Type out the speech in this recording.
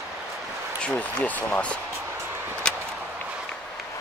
Что здесь у нас?